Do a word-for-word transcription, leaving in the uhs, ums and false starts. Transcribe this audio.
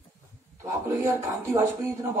तो आपको लगे यार कांति वाजपेयी इतना।